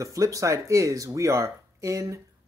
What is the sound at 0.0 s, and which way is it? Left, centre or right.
Speech, right.